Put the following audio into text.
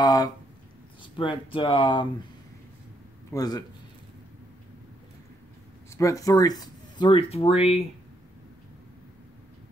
Sprint, what is it? Sprint 333.